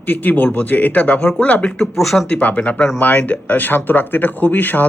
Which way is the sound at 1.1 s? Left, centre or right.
Centre.